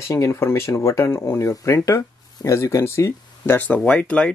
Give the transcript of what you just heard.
Information button on your printer. As you can see, that's the white light.